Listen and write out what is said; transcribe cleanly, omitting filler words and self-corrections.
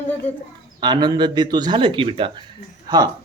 आनंद देतो. झालं की बेटा. हा.